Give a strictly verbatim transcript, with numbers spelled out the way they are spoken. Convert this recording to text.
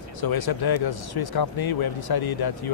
So S M Tech, as a Swiss company, we have decided that